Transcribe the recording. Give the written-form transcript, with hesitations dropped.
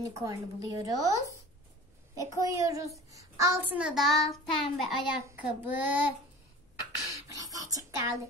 Unicorn'u buluyoruz ve koyuyoruz. Altına da pembe ayakkabı. Burası açık kaldı.